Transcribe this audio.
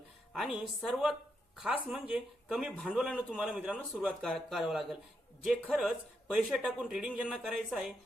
आणि सर्वात खास म्हणजे कमी भांडवलानं तुम्हाला मित्रांनो सुरुवात करावं लागेल. जे खरंच पैसे टाकून ट्रेडिंग ज्यांना करायचं आहे.